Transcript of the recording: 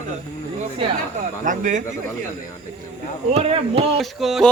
লাগবে। ওরে মস্কো।